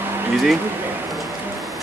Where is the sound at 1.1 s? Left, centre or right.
Centre.